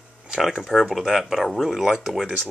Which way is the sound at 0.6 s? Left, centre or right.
Centre.